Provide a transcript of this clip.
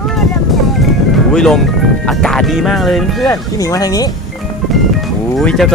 อุ้ยลมอากาศดีมากเลยเพื่อนๆพี่หมิงมาทางนี้ อุ้ยเจ้า